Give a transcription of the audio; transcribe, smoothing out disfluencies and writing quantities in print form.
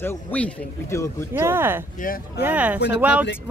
So we think we do a good job. Yeah. Yeah. So well